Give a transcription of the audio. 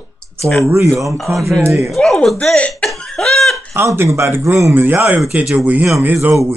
For real, I'm country as hell. What was that? I don't think about the groom, and y'all ever catch up with him, it's over with.